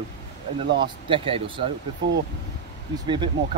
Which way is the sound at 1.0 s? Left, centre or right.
Centre.